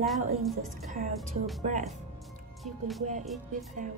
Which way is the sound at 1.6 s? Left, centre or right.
Right.